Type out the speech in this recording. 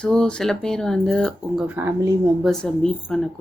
So சில பேர் வந்து உங்கள் ஃபேமிலி மெம்பர்ஸை மீட் பண்ண.